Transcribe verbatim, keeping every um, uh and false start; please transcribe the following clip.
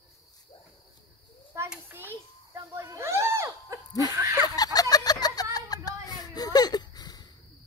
Guys, you see? Some boys are Okay, this is how we're going, everyone.